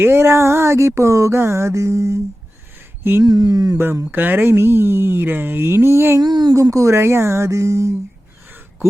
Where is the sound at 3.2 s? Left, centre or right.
Right.